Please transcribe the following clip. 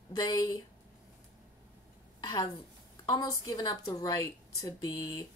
They have almost given up the right to be